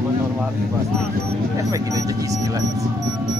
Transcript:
Normális, baszki. Ez megint egy 10-9.